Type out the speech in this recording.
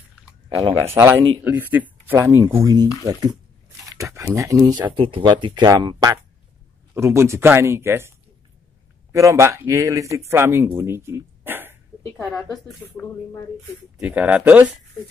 Kalau nggak salah ini lipstick flamingo ini. Waduh, udah banyak ini, 1 2 3 4 rumpun juga ini guys. Piro Mbak? Ye lipstick flamingo niki? 375.000. 300.